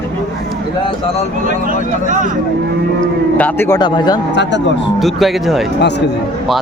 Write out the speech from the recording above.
দাঁতে কটা ভাইজান? 4 দাঁত বয়স। দুধ কয় কেজি হয়? 5 কেজি।